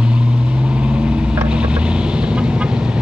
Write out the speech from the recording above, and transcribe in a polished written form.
(no speech)